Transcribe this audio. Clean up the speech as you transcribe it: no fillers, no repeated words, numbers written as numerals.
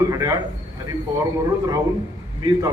घड्याळ आणि पवारबरोबरच राहून मी.